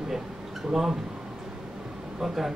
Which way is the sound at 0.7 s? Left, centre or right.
Centre.